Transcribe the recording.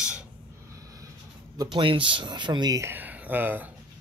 The planes from the